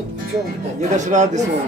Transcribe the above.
Nie dasz rady, słowo.